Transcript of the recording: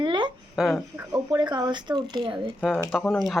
হ্যাঁ। ওপরে কাগজটা উঠে যাবে। হ্যাঁ, তখন ওই।